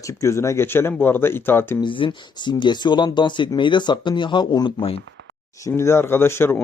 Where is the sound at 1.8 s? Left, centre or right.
Left.